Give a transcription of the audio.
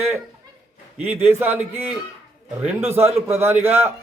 ఈ దేశానికి 2 సార్లు ప్రధానిగా.